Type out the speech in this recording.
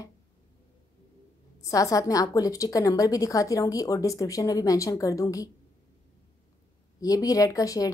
साथ साथ मैं आपको लिपस्टिक का नंबर भी दिखाती रहूँगी और डिस्क्रिप्शन में भी मेंशन कर दूँगी। ये भी रेड का शेड।